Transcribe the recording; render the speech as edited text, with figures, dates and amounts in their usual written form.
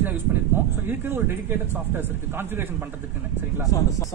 Use பண்ணிருக்கோம். So இதுக்குன்னு ஒரு டெடிகேட்டட் சாஃப்ட்வேர்ஸ் இருக்கு கான்ஃபிகரேஷன் பண்றதுக்குன்னு, சரிங்களா? ஸோ அந்த